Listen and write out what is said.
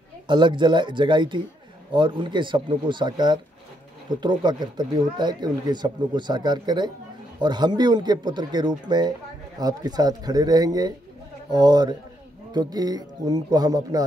अलग जगाई थी और उनके सपनों को साकार, पुत्रों का कर्तव्य होता है कि उनके सपनों को साकार करें और हम भी उनके पुत्र के रूप में आपके साथ खड़े रहेंगे। और क्योंकि उनको हम अपना।